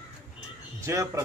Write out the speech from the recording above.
Jayaprakash.